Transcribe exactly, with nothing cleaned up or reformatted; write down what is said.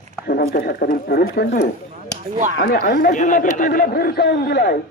शुभमच्या षटकातील पुढील चेंडू आणि अविनाश मात्र चेंडूला भिरकावून दिलाय.